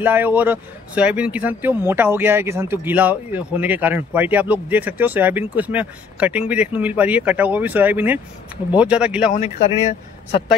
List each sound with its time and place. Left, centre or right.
0.0 s speech: centre
9.3 s speech: left